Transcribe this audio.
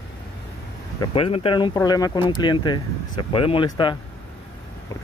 Te puedes meter en un problema con un cliente, se puede molestar. Porque